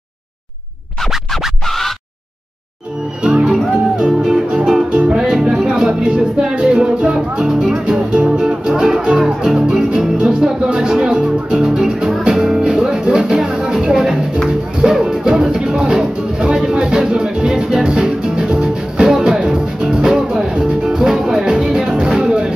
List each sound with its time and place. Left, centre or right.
3.2 s music: centre